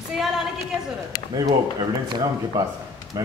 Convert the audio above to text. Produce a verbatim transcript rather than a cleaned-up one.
उसे यहाँ लाने की क्या जरूरत है? नहीं, वो एविडेंस है ना उनके पास। मैंने।